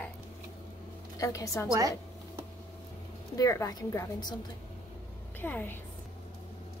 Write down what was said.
Okay, sounds What? good. Be right back, I'm grabbing something. Okay.